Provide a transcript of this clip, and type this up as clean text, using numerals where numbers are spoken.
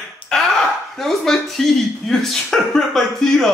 Ah! That was my teeth. You just trying to rip my teeth off.